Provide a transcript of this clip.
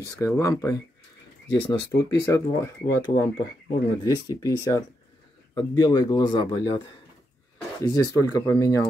Лампой. Здесь на 150 ватт лампа, можно 250. От белой глаза болят. И здесь только поменял.